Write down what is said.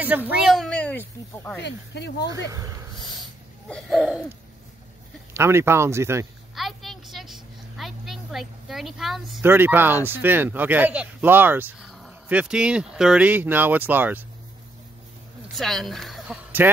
Is the real news, people. Finn, can you hold it? How many pounds do you think? I think 6. I think like 30 pounds. 30 pounds, Finn. Okay. Lars, 15, 30. Now what's Lars? 10. 10.